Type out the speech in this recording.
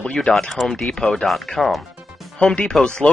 www.homedepot.com. Home Depot's slogan